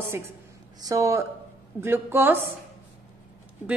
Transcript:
6. So glucose.